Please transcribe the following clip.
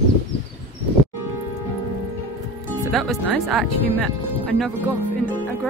So that was nice. I actually met another goth in a